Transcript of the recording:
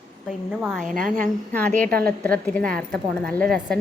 അപ്പോൾ ഇന്ന് വായന ഞാൻ ആദ്യമായിട്ടാണല്ലോ ഇത്ര ഇത്തിരി നേരത്തെ പോകണത്. നല്ല രസം.